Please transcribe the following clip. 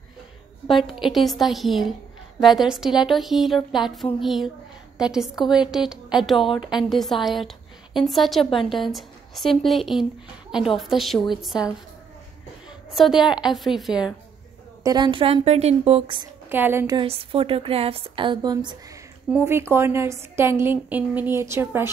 But it is the heel, whether stiletto heel or platform heel, that is coveted, adored and desired in such abundance simply in and of the shoe itself. So they are everywhere. They run rampant in books, calendars, photographs, albums, movie corners, dangling in miniature precious.